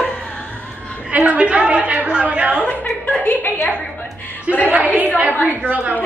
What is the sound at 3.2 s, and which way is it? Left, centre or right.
Speech, left.